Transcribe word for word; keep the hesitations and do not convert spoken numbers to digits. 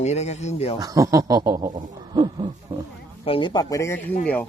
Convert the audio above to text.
นี้ได้แค่ครึ่งเดียว ฝั่งนี้ปักไปได้แค่ครึ่งเดียว